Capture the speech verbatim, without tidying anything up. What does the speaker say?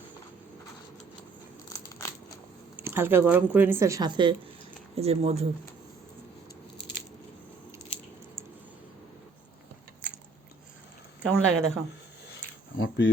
হালকা গরম করে নিছে, আর সাথে এই যে মধু। কেমন লাগে দেখো? আমার প্রিয়।